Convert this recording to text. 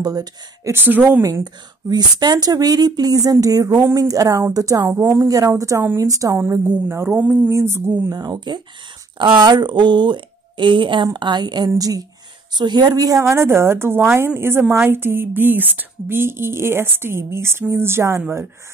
It. It's roaming. We spent a very pleasant day roaming around the town. Roaming around the town means town mein ghumna. Roaming means ghumna, okay? Roaming. So here we have another. The lion is a mighty beast. Beast. Beast means janwar.